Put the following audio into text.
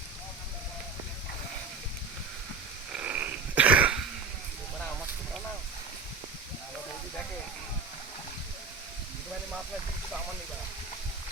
মানে আমার তোমরা না, আমার বৌদি দেখে। মানে মাছ মাছ আমার নেই।